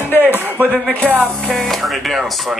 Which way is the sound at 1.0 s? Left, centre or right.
Right.